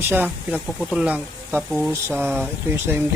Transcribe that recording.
Siya, pinagpuputol lang. Tapos ito yung sa MD.